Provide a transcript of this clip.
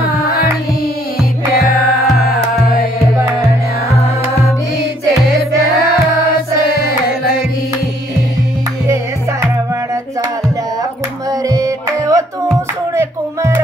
पानी प्याए बण्या बीचे प्यास लगी। सरवण चाल्या कुमरे के ओ तू सुन कुमरा।